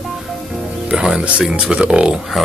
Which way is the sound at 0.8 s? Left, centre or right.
Right.